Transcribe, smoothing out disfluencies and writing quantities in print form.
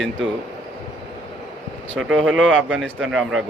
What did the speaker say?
কিন্তু ছোট হলেও আফগানিস্তানের আমরা।